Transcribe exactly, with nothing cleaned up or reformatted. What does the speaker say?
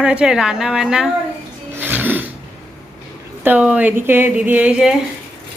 হয়েছে রান্না বান্না। তো এদিকে দিদি এই যে।